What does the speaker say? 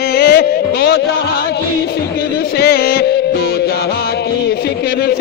दो जहां की फिक्र से, दो जहां की फिक्र।